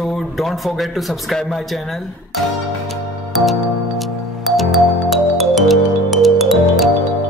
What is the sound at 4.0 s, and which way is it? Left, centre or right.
Music, centre.